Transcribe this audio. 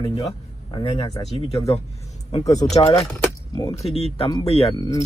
Hình nữa, nghe nhạc giải trí bình thường rồi. Còn cửa sổ trời đây, mỗi khi đi tắm biển.